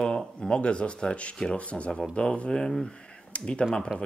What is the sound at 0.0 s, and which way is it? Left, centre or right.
Speech, left.